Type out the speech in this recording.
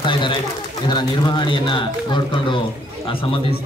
ಇದ್ದಾರೆ. ಇದರ ನಿರ್ವಹಣೆಯನ್ನ ನೋಡಿಕೊಂಡು ಸಂಬಂಧಿಸಿದ.